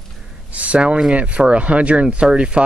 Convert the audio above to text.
Selling it for $135.